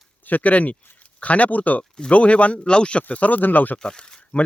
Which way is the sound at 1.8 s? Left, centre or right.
Left.